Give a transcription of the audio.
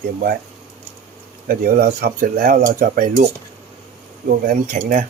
เตรียมไว้ แล้วเดี๋ยวเราทำเสร็จแล้วเราจะไปลวกน้ำแข็งนะ